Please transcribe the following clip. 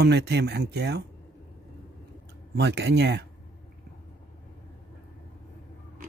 Hôm nay thêm ăn cháo. Mời cả nhà.